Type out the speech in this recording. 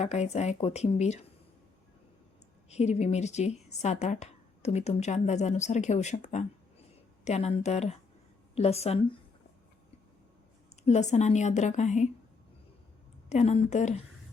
टाकायचं आहे कोथिंबीर, हिरवी मिरची 7-8, तुम्ही तुमच्या अंदाजानुसार घेऊ शकता. त्यानंतर लसण आणि अद्रक आहे. त्यानंतर.